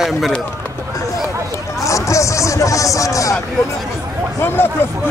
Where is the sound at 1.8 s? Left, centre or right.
Left.